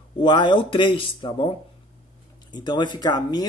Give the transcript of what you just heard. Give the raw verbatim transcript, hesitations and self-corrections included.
O A é o três, tá bom? Então vai ficar menos